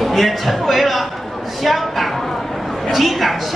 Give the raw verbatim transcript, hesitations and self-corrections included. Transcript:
也成为了香港机港。